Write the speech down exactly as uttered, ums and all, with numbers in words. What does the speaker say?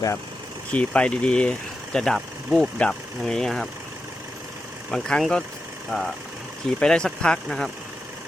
แบบขี่ไปดีๆ จะดับวูบดับอย่างเงี้ยครับ บางครั้งก็ ขี่ไปได้สักพักนะครับ